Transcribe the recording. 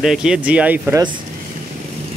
देखिए GI फर्श।